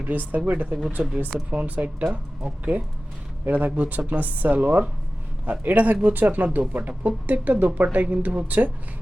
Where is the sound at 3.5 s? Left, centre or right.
Right.